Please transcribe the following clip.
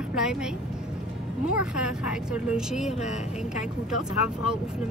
Blij mee. Morgen ga ik er logeren en kijken hoe dat. We gaan vooral oefenen.